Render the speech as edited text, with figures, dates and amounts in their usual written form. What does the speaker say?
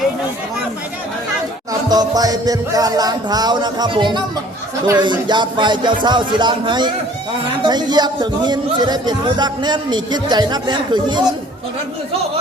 ครับ ต่อไปเป็นการล้างเท้านะครับผม โดยญาติฝ่ายเจ้าสาวสิล้างให้ ให้เหยียบเถิงหิน สิได้เป็นผู้หนักแน่น มีจิตใจหนักแน่นคือหิน.